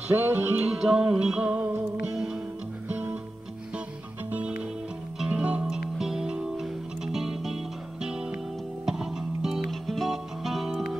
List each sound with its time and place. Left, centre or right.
0.1 s music: right
0.7 s music: centre
2.9 s music: right
4.3 s music: centre